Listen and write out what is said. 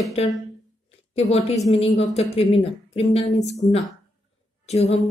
Chapter कि what is meaning of the criminal. Criminal means गुनाह, जो हम।